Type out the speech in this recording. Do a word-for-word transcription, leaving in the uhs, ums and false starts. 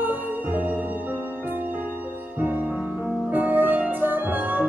เหมือนจะเบา